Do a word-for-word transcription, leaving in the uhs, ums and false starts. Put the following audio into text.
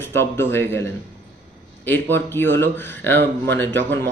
স্তব্ধ হয়ে গেলেন। এরপর কী হলো, মানে যখন।